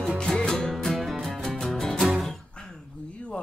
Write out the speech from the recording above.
Care. I'm who you are.